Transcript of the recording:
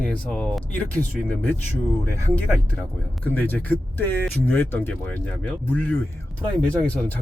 에서 일으킬 수 있는 매출의 한계가 있더라고요. 근데 이제 그때 중요했던 게 뭐였냐면 물류예요. 오프라인 매장에서는.